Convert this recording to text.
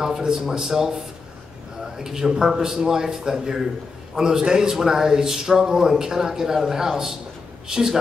Confidence in myself. It gives you a purpose in life that you're, on those days when I struggle and cannot get out of the house, she's got.